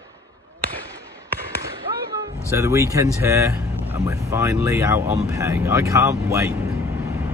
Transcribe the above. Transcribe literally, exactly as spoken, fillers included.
So the weekend's here and we're finally out on peg. I can't wait.